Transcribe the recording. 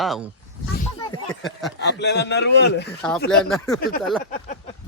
आपल्याला नरवल. आपल्या चला.